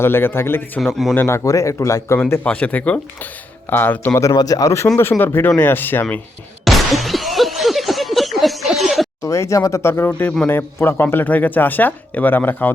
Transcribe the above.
ভালো লেগে থাকলে কিছু মনে না করে একটু লাইক কমেন্ট দিয়ে পাশে থেকো। আর তোমাদের মাঝে আরও সুন্দর সুন্দর ভিডিও নিয়ে আসছি আমি। তো এই যে আমাদের তরকারি রুটি মানে পুরো কমপ্লিট হয়ে গেছে আসা, এবার আমরা খাওয়া।